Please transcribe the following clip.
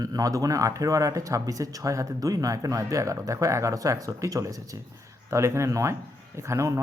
9 দুগুণে 18 আর 8-এ 26-এর 6, হাতে 2, 9 একে 9 2 11। দেখো 1161 চলে এসেছে। তাহলে এখানে 9, এখানেও 9।